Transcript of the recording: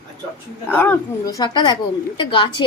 আর কুমড়ো শাকটা দেখো, এটা গাছে।